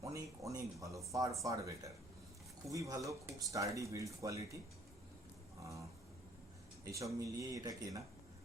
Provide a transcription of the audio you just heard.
অনেক অনেক ভালো, far far better, খুবই ভালো, খুব Sturdy build quality. এইসব মিলিয়েই এটা কেনা।